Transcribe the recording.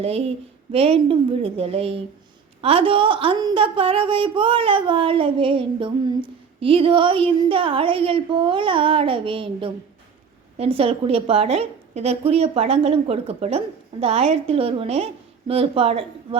வேண்டும் விடுதலை. அதோ அந்த பறவை போல வாழ வேண்டும், இதோ இந்த அலைகள் போல ஆட வேண்டும் என்று சொல்லக்கூடிய பாடல். இதற்குரிய படங்களும் கொடுக்கப்படும். அந்த ஆயிரத்தில் ஒருவனே இன்னொரு பாடல்.